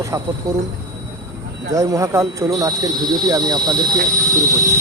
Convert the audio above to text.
Support করুন। জয় মহাকাল। চলুন আজকের ভিডিওটি আমি আপনাদেরকে শুরু করছি।